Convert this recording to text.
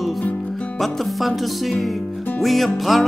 But the fantasy we a